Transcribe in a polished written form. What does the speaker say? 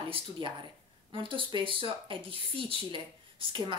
Studiare. Molto spesso è difficile schematizzare.